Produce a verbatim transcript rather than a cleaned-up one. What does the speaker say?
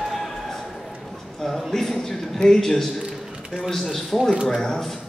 Uh, leafing through the pages, there was this photograph.